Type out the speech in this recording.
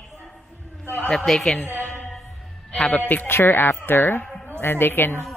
That they can have a picture after and they can